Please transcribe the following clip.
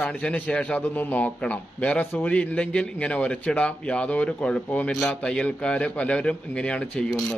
കാണിച്ചതിന് ശേഷം അതൊന്ന് നോക്കണം. വേറെ സൂചി ഇല്ലെങ്കിൽ ഇങ്ങനെ ഉരച്ചിടാം, യാതൊരു കുഴപ്പവുമില്ല. തയ്യൽക്കാർ പലരും ഇങ്ങനെയാണ് ചെയ്യുന്നത്.